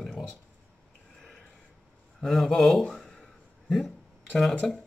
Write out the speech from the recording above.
Than it was. And overall, yeah, 10 out of 10.